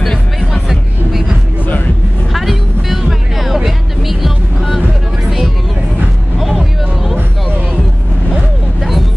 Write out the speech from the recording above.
Wait 1 second. Wait 1 second. Sorry. How do you feel right now? We're at the Meatloaf Cup, you know what I'm saying? Oh, you're a loaf? No, I'm a loaf. Oh, that's